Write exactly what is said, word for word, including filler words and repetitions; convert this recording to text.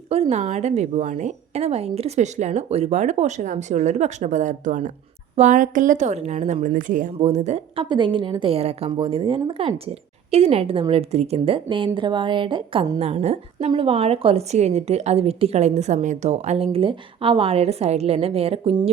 ഒരു നാടൻ വിഭവമാണ്, എന്നാൽ ഭയങ്കര സ്പെഷ്യലാണ്, ഒരുപാട് പോഷകാംശമുള്ളൊരു ഭക്ഷണ പദാർത്ഥമാണ്. വാഴക്കല്ല തോരനാണ് നമ്മളിന്ന് ചെയ്യാൻ പോകുന്നത്. അപ്പോൾ ഇതെങ്ങനെയാണ് തയ്യാറാക്കാൻ പോകുന്നത് ഞാനൊന്ന് കാണിച്ചു തരാം. ഇതിനായിട്ട് നമ്മൾ എടുത്തിരിക്കുന്നത് നേന്ത്രവാഴയുടെ കന്നാണ്. നമ്മൾ വാഴ കൊലച്ച് കഴിഞ്ഞിട്ട് അത് വെട്ടിക്കളയുന്ന സമയത്തോ അല്ലെങ്കിൽ ആ വാഴയുടെ സൈഡിൽ തന്നെ വേറെ കുഞ്ഞു